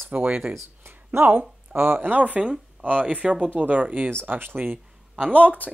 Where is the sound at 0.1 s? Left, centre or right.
Right.